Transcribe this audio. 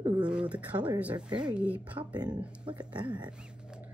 Ooh, the colors are very poppin'. Look at that.